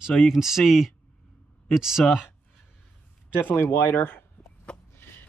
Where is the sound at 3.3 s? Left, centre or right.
Left.